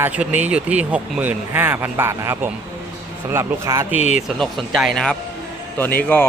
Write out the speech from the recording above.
ชุดนี้อยู่ที่ 65,000 บาทนะครับผม สำหรับลูกค้าที่สนอกสนใจนะครับ ตัวนี้ก็